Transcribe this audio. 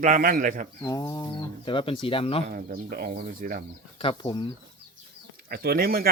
บรามันเลยครับ อ๋อ แต่ว่าเป็นสีดำเนาะ แต่มันออกมาเป็นสีดำ ครับผม ไอ้ตัวนี้เหมือนกัน